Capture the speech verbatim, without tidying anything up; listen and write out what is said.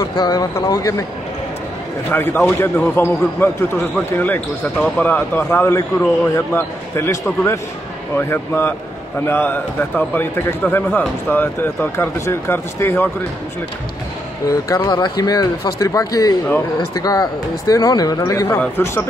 Það er væntanlega áhyggjuefni. Það er ekkert áhyggjuefni þó við fáum okkur tuttugu og sex mörk í einum leik. Þú veist, þetta var bara, þetta var hraður leikur og, og hérna, þeir leystu okkur vel og hérna, þannig að þetta var bara, ég tek ekkert af þeim með það, þú veist, að þetta, þetta var karakterstig, karakterstig hjá Akureyri í þessum leik. Uh, Garðar ekki með, fastur í baki, veistu hvað stöðuna á honum, er hann lengi frá? Bara þurrsabi.